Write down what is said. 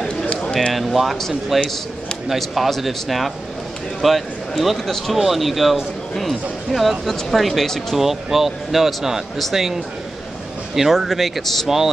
And locks in place, nice positive snap. But you look at this tool and you go, you know, that's a pretty basic tool. Well, no, it's not. This thing, in order to make it small